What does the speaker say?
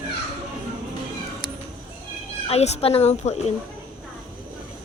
Ayos pa naman po yun.